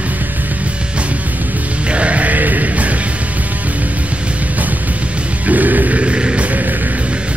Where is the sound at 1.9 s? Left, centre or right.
Right.